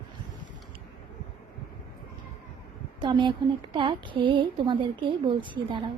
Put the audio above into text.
তো আমি এখন একটা খেয়ে তোমাদেরকে বলছি, দাঁড়াও।